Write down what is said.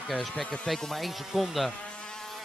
Spekken 2,1 seconden.